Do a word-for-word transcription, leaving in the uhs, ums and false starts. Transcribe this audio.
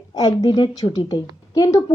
একদিনের ছুটিতেই। কিন্তু।